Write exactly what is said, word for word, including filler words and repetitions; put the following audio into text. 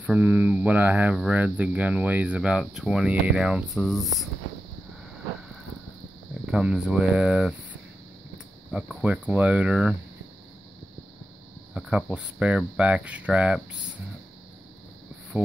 From what I have read, the gun weighs about twenty-eight ounces. It comes with a quick loader, a couple spare back straps,